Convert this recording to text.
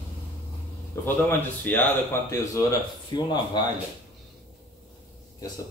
Eu vou dar uma desfiada com a tesoura fio navalha. Essa